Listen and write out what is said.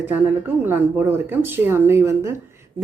சேனலுக்கு உங்களை அன்போடு வரைக்கும். ஸ்ரீ அன்னை வந்து.